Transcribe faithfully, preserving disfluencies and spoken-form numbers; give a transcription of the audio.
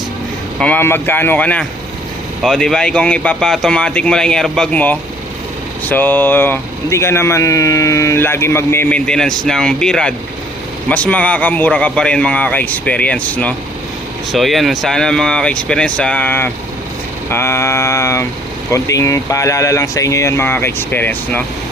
Mamamagkano ka na. O, di ba, kung ipapa-automatic mo lang yung airbag mo, so hindi ka naman lagi magme-maintenance ng B R A D, mas makakamura ka pa rin mga ka-experience, no? So yun, sana mga ka-experience, ah, ah, konting paalala lang sa inyo yun mga ka-experience, no?